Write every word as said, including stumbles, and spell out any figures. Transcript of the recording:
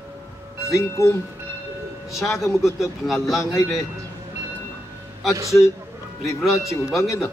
Zingkum shaka mukuta phangalang haire achi rivra chiubangena.